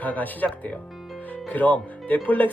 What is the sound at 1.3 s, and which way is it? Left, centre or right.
Music, left.